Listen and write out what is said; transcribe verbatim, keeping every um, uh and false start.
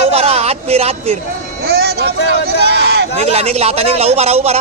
उभा राहा, आत फिर, आत फिर. निघला, निघला, आता निघला. उभा राहा, उभा राहा.